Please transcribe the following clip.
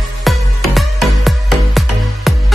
(no speech)